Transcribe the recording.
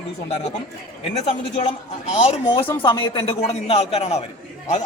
ദിവസം ഉണ്ടായിരുന്നു. അപ്പം എന്നെ സംബന്ധിച്ചോളം ആ ഒരു മോശം സമയത്ത് എന്റെ കൂടെ നിന്ന ആൾക്കാരാണ് അവർ.